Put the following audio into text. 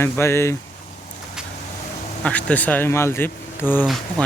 অনেক ভাই আসতে চায় মালদ্বীপ, তো।